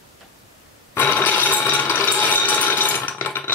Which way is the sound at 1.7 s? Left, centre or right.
Left.